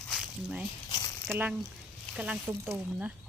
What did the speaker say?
เห็นไหมกำลังตูมๆนะ